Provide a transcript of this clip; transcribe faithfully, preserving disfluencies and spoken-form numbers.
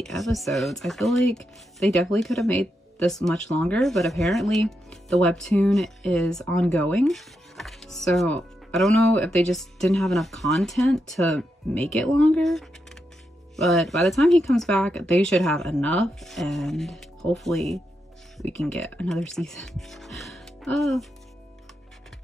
Episodes. I feel like they definitely could have made this much longer, but apparently the webtoon is ongoing. So I don't know if they just didn't have enough content to make it longer, but by the time he comes back, they should have enough, and hopefully we can get another season. Oh.